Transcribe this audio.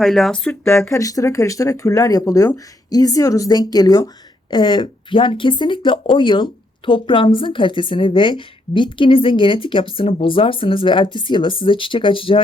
Sütle karıştıra karıştıra kürler yapılıyor. İzliyoruz, denk geliyor. Yani kesinlikle o yıl toprağınızın kalitesini ve bitkinizin genetik yapısını bozarsınız ve ertesi yıla size çiçek açacağı.